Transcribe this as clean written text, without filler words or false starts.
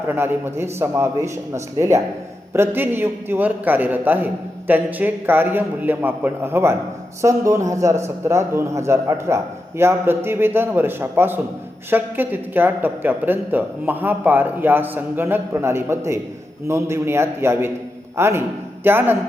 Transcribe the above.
प्रणालीमध्ये समावेश नसलेल्या प्रतिनियुक्तीवर कार्यरत आहे, त्यांचे कार्य मूल्यमापन अहवाल सन 2017-2018 या प्रतिवेदन वर्षापासून शक्य तितक्या टप्प्यापर्यंत महापार या संगणक प्रणालीमध्ये नोंदविण्यात यावेत आणि त्यानंतर.